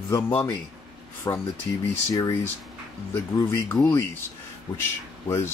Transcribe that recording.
The Mummy from the TV series The Groovie Ghoulies, which was